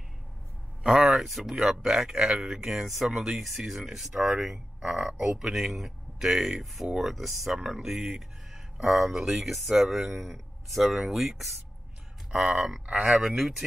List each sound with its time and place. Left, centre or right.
0.8 s speech: centre
1.1 s speech: centre
7.5 s speech: centre